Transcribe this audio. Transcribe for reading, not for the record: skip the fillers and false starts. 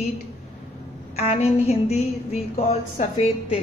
And in Hindi we call Safed Til.